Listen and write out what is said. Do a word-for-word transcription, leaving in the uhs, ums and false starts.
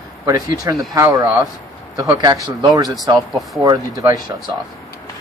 But if you turn the power off, the hook actually lowers itself before the device shuts off.